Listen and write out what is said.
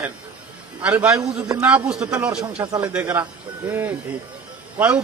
আরে ভাই, ও যদি না বুঝতো তাহলে ওর সংসার চালাই দেখে। কয়।